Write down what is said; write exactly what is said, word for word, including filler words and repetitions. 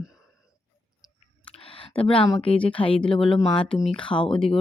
তারপরে আমাকে এই যে খাইয়ে দিলো, বললো মা তুমি খাও। ওদিকে।